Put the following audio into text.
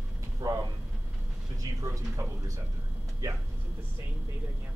From the G protein coupled receptor. Yeah. Is it the same beta gamma?